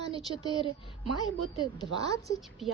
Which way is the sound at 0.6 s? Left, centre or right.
Centre.